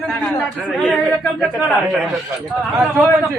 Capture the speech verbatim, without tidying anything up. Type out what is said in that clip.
नाही, एकच काढा. आपला भाऊ.